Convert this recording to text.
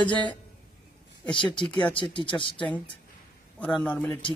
যে এসে ঠিকই আছে, টিচার স্ট্রেংথ ওরা নর্মালি ঠিক।